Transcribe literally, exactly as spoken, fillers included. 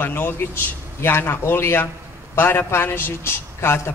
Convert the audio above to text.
Nogić, Jana Olija, Bara Panežić, Kata.